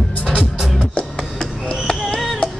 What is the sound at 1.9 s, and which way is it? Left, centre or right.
Music, left.